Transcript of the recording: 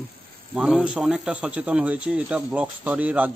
মানুষ অনেকটা সচেতন হয়েছে। এটা ব্লক স্তরে, রাজ্য।